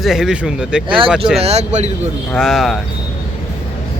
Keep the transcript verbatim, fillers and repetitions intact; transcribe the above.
Heavy সুন্দর, দেখতেই পাচ্ছেন। এক জোড়া, এক বাড়ির গরু। হ্যাঁ।